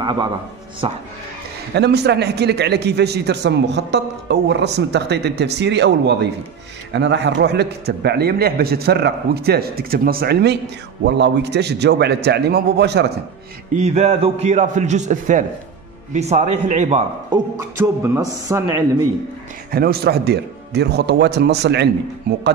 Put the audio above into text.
مع بعضها صح. أنا مش راح نحكي لك على كيفاش ترسم مخطط أو الرسم التخطيطي التفسيري أو الوظيفي. أنا راح نروح لك، تبع لي مليح باش تفرق وقتاش تكتب نص علمي والله وقتاش تجاوب على التعليمه مباشرة. إذا ذكر في الجزء الثالث بصريح العبارة اكتب نصا علميا، هنا واش تروح دير؟ دير خطوات النص العلمي.